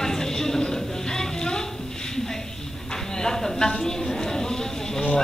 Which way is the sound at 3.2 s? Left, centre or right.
Centre.